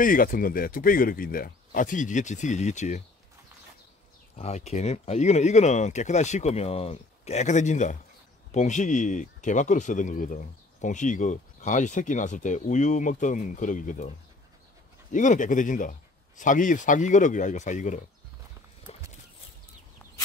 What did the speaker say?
뚝배기 같은 건데, 뚝배기 그릇인데. 아, 튀기지겠지, 튀기지겠지. 아, 걔네, 아, 이거는 깨끗하게 씻으면 깨끗해진다. 봉식이 개밥그릇 쓰던 거거든. 봉식이 그 강아지 새끼 낳았을 때 우유 먹던 그릇이거든. 이거는 깨끗해진다. 사기 그릇이야, 이거 사기 그릇.